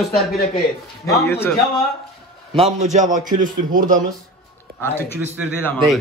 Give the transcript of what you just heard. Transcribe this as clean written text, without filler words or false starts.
Göster plakayı. Namlu Java. Namlu Java külüstür hurdamız. Artık külüstür değil ama. Değil.